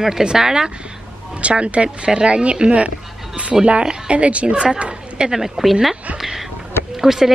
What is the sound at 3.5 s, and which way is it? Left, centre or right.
Speech, centre.